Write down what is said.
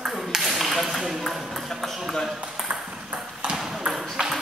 Ich habe das schon seit.